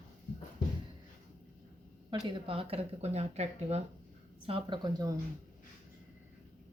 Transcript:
But இது பார்க்குறதுக்கு கொஞ்சம் அட்ராக்டிவாக, சாப்பிட கொஞ்சம்.